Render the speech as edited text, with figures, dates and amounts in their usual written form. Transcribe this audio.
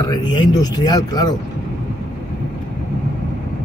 Industrial, claro.